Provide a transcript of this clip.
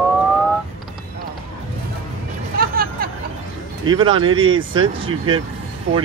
Even on 88 cents, you get 40.